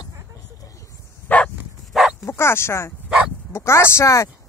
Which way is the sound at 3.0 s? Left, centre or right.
Centre.